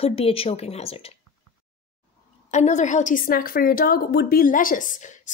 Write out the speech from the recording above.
Could be a choking hazard. Another healthy snack for your dog would be lettuce.